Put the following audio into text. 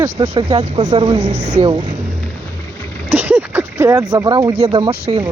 Що дядько за руль сів. Капець, забрав у діда машину.